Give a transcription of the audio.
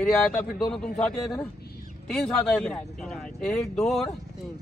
आया था, फिर दोनों तुम साथ ही आए थे ना? तीन साथ आए थे, एक दो और।